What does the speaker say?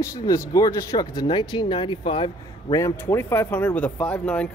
In this gorgeous truck. It's a 1995 Ram 2500 with a 5.9.